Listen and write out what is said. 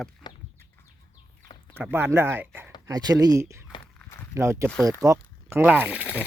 กลับบ้านได้หาเชอรี่ เราจะเปิดก๊อกข้างล่าง